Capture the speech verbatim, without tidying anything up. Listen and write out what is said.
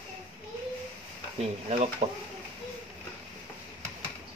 นี่แล้วก็กด